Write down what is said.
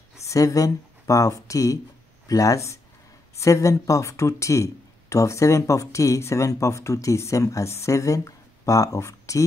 7 power of t plus 7 power of 2t. To have 7 power of t, 7 power of 2t is same as 7 power of t.